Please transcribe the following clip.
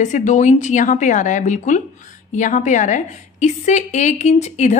जैसे 2 इंच यहाँ पे आ रहा है, बिल्कुल यहाँ पे आ रहा है, इससे 1 इंच इधर।